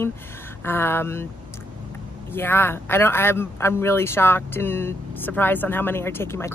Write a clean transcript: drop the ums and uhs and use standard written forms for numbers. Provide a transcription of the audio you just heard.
Yeah, I'm really shocked and surprised on how many are taking my